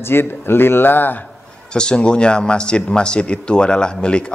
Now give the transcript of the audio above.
Masjid lillah, sesungguhnya masjid-masjid itu adalah milik.